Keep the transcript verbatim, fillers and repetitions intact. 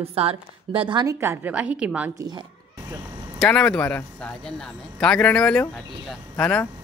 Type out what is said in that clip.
अनुसार वैधानिक कार्यवाही की मांग की है। क्या नाम है तुम्हारा? साजन नाम है। कहाँ के रहने वाले हो? हटीला। थाना?